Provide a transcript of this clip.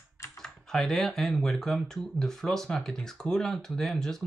Hi there and welcome to the Floss Marketing School. And today I'm just going